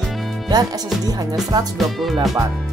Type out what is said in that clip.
dan SSD hanya 128.